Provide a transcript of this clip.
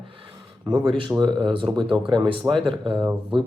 Ми вирішили зробити окремий слайдер.